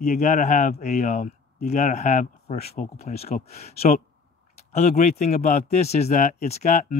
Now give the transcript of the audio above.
You gotta have a first focal plane scope. So other great thing about this is that it's got